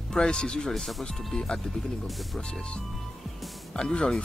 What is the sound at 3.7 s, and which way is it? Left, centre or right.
Speech, centre.